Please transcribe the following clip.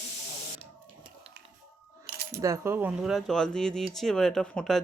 দেখো বন্ধুরা, জল দিয়ে দিয়েছি। এবার এটা ফোটার।